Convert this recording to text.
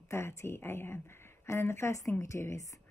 30 a.m. And then the first thing we do is